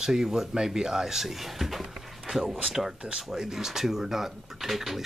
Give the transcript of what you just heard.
See what maybe I see. So we'll start this way. These two are not particularly